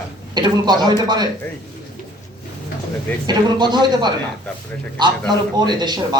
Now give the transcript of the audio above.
এটা কোনো কথা হইতে পারে? এটা কোনো কথা হইতে পারে না। আপনার উপর এদেশের।